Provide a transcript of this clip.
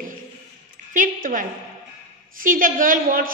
Fifth one. See the girl what.